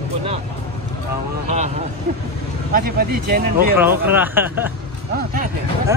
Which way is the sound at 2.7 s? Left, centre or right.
Right.